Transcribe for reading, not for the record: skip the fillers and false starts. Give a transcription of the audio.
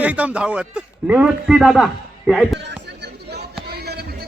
एकदम धावत. निवृत्ती दादा.